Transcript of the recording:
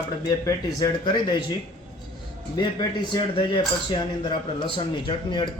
આપણે બે પેટી એડ કરી દઈએ છીએ. બે પેટી એડ થઈ જાય પછી આની અંદર આપણે લસણની ચટણી એડ.